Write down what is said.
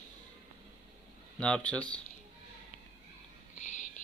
Ne yapacağız?